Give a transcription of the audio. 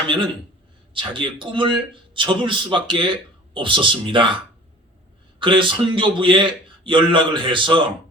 자매는 자기의 꿈을 접을 수밖에 없었습니다. 그래서 선교부에 연락을 해서.